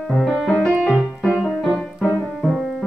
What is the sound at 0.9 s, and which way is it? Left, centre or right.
Keyboard, centre.